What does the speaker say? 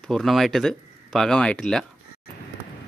പൂർണ്ണമായിട്ടിത് പാകമായിട്ടില്ല.